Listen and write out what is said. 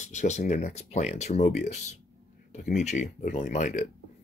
Discussing their next plans for Mobius. Takemichi doesn't really mind it.